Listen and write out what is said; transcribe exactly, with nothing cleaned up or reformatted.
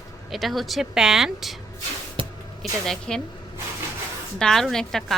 এটা হচ্ছে প্যান্ট, এটা দেখেন দারুণ একটা।